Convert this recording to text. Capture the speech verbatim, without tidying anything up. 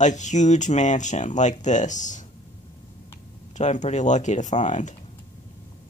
A huge mansion like this, which I'm pretty lucky to find.